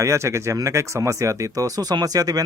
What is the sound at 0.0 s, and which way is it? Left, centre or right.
Speech, right.